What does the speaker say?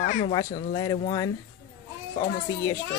I've been watching Aladdin 1 for almost a year straight.